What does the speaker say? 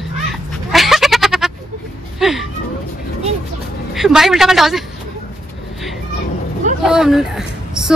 भाइ उल्टा पल्टा।